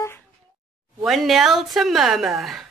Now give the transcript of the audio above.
1-0 to Murmur.